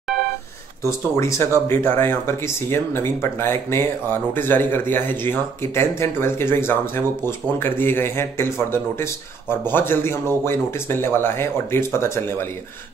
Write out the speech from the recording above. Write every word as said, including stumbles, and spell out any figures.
दोस्तों, उड़ीसा का अपडेट आ रहा है यहाँ पर कि सीएम नवीन पटनायक ने नोटिस जारी कर दिया है। जी हाँ, कि tenth and twelfth के जो एग्जाम्स हैं वो पोस्टपोन कर दिए गए हैं till further notice, और बहुत जल्दी हम लोगों को ये नोटिस मिलने वाला है और डेट्स पता चलने वाली है।